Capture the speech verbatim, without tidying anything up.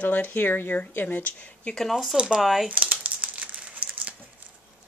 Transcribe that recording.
It'll adhere your image. You can also buy